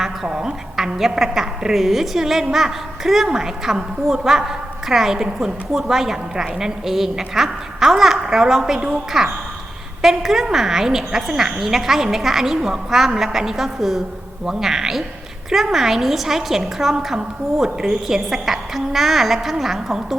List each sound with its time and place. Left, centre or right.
0.3 s a woman's voice: centre
0.8 s a woman's voice: centre